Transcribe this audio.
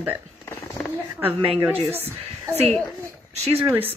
Bit of mango juice. See, she's really